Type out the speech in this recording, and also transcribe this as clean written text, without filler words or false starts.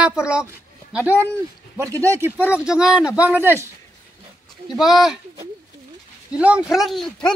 Paralok, nga don bad kine ki paralok jong nga na Bangladesh. Kiba ki long friendly.